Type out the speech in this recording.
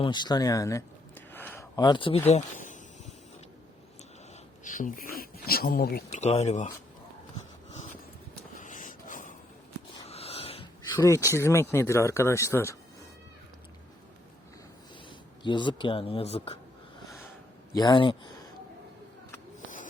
Yani. Artı bir de şu çamur bitti galiba. Şurayı çizmek nedir arkadaşlar? Yazık yani, yazık. Yani.